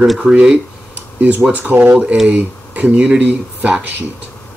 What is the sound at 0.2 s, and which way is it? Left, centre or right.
Speech, centre.